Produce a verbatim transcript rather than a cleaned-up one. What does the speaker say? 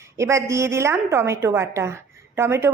এবার দিয়ে দিলাম টমেটো বাটা। টমেটো।